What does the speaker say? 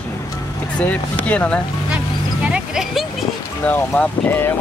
Tem que ser pequena, né? Não, pensei que era grande. Não, mas é uma